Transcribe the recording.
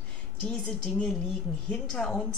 Diese Dinge liegen hinter uns.